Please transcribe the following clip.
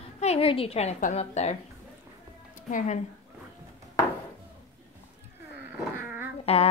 I heard you trying to climb up there. Here, honey.